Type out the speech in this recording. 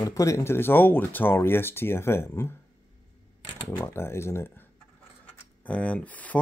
I'm going to put it into this old Atari STFM. Like that, isn't it? And